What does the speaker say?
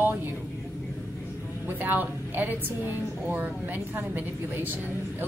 You without editing or any kind of manipulation.